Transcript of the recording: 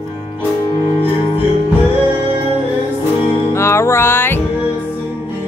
If you bless me, All right.